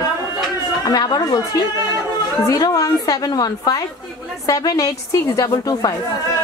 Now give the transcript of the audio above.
আমি আবারও বলছি 01715786225।